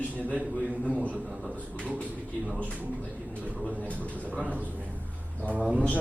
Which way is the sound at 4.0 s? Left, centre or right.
Left.